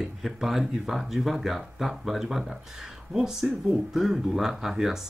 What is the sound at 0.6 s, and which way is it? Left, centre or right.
Speech, centre.